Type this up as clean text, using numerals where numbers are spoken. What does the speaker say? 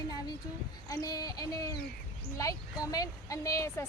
આવી છું અને એને લાઈક, કોમેન્ટ અને.